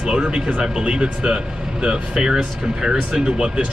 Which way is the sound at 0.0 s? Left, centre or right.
Centre.